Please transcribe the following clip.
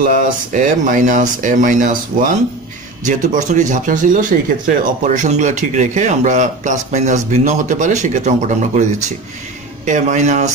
Plus a minus a minus one. যেহেতু প্রশ্নটি ঝাপসা ছিল, সেই ক্ষেত্রে অপারেশনগুলো ঠিক রেখে আমরা প্লাস মাইনাস ভিন্ন হতে পারে, সেক্ষেত্রে অঙ্কটা আমরা করে দিচ্ছি। এ মাইনাস।